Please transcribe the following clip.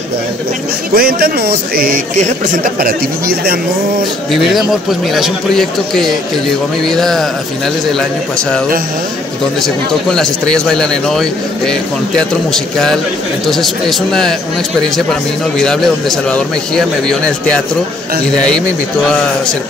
Cuéntanos, ¿qué representa para ti Vivir de Amor? Vivir de Amor, pues mira, es un proyecto que llegó a mi vida a finales del año pasado, donde se juntó con Las Estrellas Bailan en Hoy, con teatro musical. Entonces es una experiencia para mí inolvidable, donde Salvador Mejía me vio en el teatro y de ahí me invitó a hacer